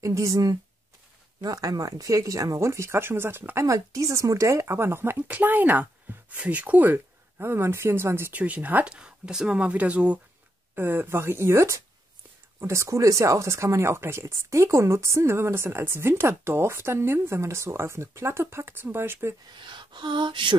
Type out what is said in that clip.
In diesen, ne, einmal in viereckig, einmal rund, wie ich gerade schon gesagt habe. Einmal dieses Modell, aber nochmal in kleiner. Finde ich cool. Ja, wenn man 24 Türchen hat und das immer mal wieder so variiert. Und das Coole ist ja auch, das kann man ja auch gleich als Deko nutzen, ne, wenn man das dann als Winterdorf dann nimmt, wenn man das so auf eine Platte packt zum Beispiel. Ha, schön.